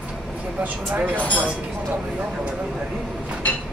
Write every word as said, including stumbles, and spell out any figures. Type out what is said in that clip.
זה בשוליים כי אנחנו מעסיקים אותם היום.